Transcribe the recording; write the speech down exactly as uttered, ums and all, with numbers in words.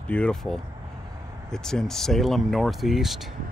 Beautiful. It's in Salem Northeast.